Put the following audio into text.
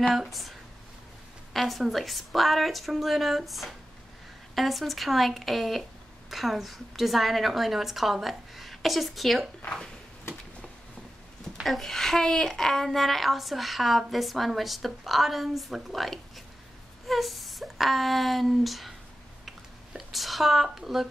Notes. And this one's like splatter, it's from Bluenotes. And this one's kind of like a kind of design, I don't really know what it's called, but it's just cute. Okay, and then I also have this one, which the bottoms look like this, and the top